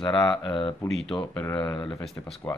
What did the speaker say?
Sarà pulito per le feste pasquali.